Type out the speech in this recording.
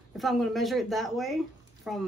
If I'm going to measure it that way, from